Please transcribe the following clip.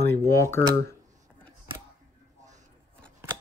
Walker.